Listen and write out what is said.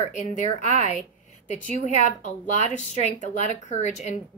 In their eye, that you have a lot of strength, a lot of courage, and